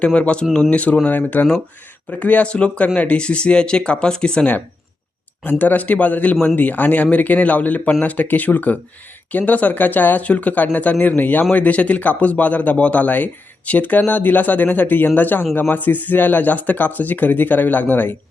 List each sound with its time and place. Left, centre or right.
0.0 s speech: centre
5.4 s speech: left